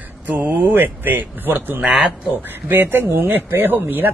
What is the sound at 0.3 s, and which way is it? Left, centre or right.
Speech, right.